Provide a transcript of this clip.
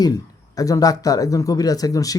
একজন ডাক্তার, একজন কবিরাজ, একজন।